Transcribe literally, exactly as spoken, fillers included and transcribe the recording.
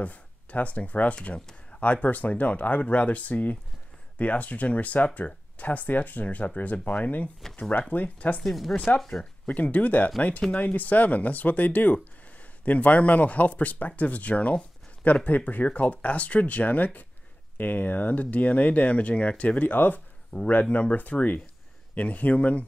Testing for estrogen. I personally don't. I would rather see the estrogen receptor. Test the estrogen receptor. Is it binding directly? Test the receptor. We can do that. nineteen ninety-seven, that's what they do. The Environmental Health Perspectives Journal got a paper here called Estrogenic and D N A Damaging Activity of Red Number three in Human